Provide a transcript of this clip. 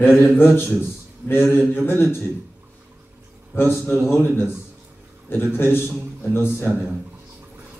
Marian virtues, Marian humility, personal holiness, education, and Oceania.